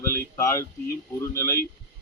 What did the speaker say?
விலை தாழ்த்தியும் ஒரு நிலை.